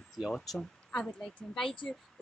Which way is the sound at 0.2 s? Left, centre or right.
Centre.